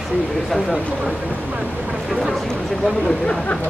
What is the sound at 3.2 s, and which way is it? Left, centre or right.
Speech, left.